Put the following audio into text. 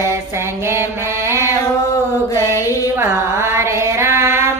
संग में हो गई वार राम।